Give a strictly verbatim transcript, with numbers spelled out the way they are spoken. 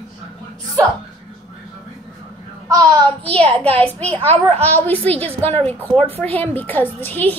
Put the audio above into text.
So, um, yeah, guys, we are we're obviously just gonna record for him because he.